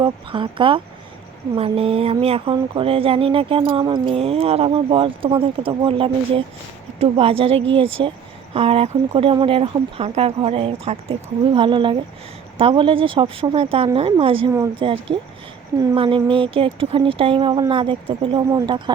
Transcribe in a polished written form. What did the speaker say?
ফাঁকা। মানে আমি এখন করে জানি না কেন আমার মেয়ে আর আমার বর, তোমাদেরকে তো বললামই যে একটু বাজারে গিয়েছে। আর এখন করে আমার এরকম ফাঁকা ঘরে থাকতে খুবই ভালো লাগে। তা বলে যে সব সময় তা নয়, মাঝে মধ্যে আর কি। মানে মেয়েকে একটুখানি টাইম আবার না দেখতে পেলেও মনটা খারাপ।